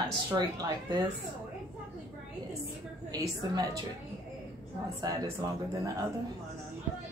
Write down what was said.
Not straight like this. It's asymmetric. One side is longer than the other.